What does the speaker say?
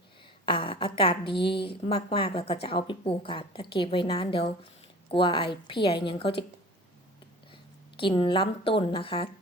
อากาศดีมากๆแล้วก็จะเอาไปปลูกค่ะ ถ้าเก็บไว้นานเดี๋ยวกลัวไอ้เพลี้ยหยังเขาจะ กินลำต้นนะคะ